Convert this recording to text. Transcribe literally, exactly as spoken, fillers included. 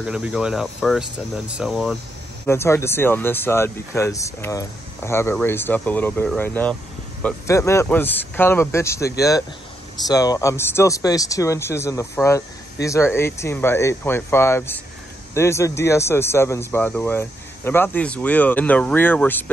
Are gonna be going out first and then so on. That's hard to see on this side because uh, I have it raised up a little bit right now. But fitment was kind of a bitch to get. So I'm still spaced two inches in the front. These are eighteen by eight point fives. These are D S O sevens, by the way. And about these wheels, in the rear we're spaced